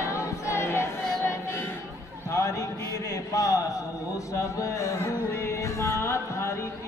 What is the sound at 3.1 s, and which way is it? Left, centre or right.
Speech, left.